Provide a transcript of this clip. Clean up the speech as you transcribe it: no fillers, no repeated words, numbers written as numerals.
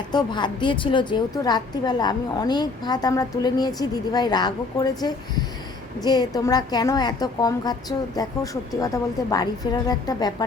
এত ভাত দিয়েছিল, যেহেতু রাত্রিবেলা আমি অনেক ভাত আমরা তুলে নিয়েছি। দিদিভাই রাগও করেছে যে তোমরা কেন এত কম খাচ্ছ। দেখো সত্যি কথা বলতে বাড়ি ফেরার একটা ব্যাপার।